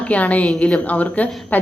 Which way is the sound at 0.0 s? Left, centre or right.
Left.